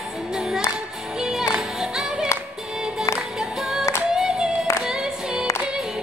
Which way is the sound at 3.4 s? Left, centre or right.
Centre.